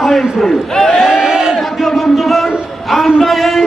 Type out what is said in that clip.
হয়েছে। জাতীয় বন্ধুগণ, আমরা এই